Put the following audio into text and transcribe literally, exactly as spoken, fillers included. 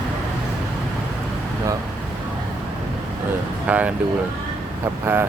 เนาะ เออพากันดูเลย ครับพา